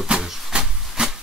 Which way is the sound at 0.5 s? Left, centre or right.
Centre.